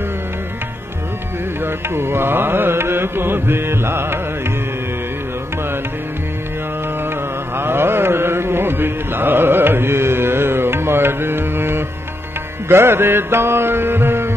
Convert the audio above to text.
पिया को हार को दिलाए मलिनिया, हार को दिलाए मलिनिया। गरदान।